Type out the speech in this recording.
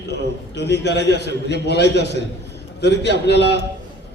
Tuning करायची असेल, म्हणजे बोलायचं असेल, तरी ती आपल्याला.